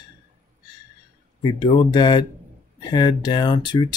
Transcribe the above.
We build that head down to